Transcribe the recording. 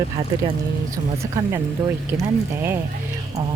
받으려니 좀 어색한 면도 있긴 한데.